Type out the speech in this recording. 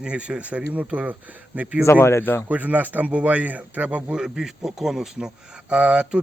Сниги все рівно, то не південь. Завалять, да. Хоч у нас там буває, треба більш конусно. А тут.